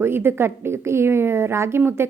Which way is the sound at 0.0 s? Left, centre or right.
Right.